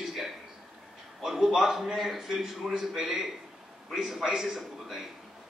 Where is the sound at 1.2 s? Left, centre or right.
Centre.